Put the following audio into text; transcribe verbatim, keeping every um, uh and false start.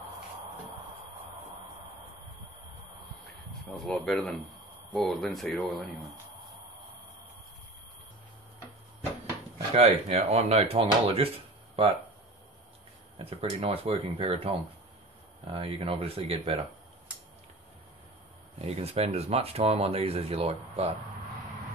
Smells a lot better than boiled linseed oil anyway. Okay, now I'm no tongologist, but it's a pretty nice working pair of tongs. Uh, you can obviously get better. Now you can spend as much time on these as you like, but